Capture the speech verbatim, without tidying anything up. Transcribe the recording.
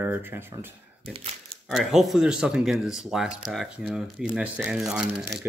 Transformed. Okay. All right, hopefully there's something good in this last pack. You know, it'd be nice to end it on a good.